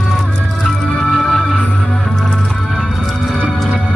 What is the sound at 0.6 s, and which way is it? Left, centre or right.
Music, centre.